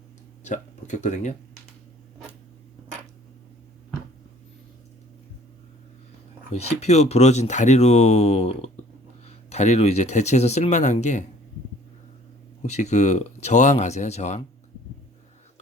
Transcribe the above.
자, 벗겼거든요. CPU 부러진 다리로 이제 대체해서 쓸만한 게 혹시 그 저항 아세요? 저항?